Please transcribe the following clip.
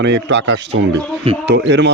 মানে একটু আকাশচুম্বী। তো এর।